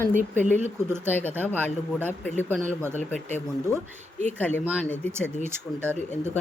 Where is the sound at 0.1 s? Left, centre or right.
Right.